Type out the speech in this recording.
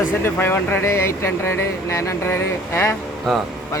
500, 800, 900. ആ.